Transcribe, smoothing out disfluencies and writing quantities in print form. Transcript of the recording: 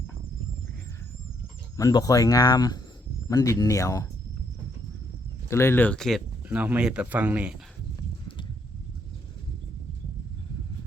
มันบ่ค่อยงาม มันดินเหนียว ก็เลยเลิกเฮ็ดเนาะ มาเฮ็ดแต่ฝั่งนี้